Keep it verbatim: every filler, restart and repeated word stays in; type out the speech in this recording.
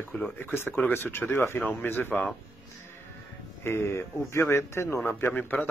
Quello, e questo è quello che succedeva fino a un mese fa e ovviamente non abbiamo imparato.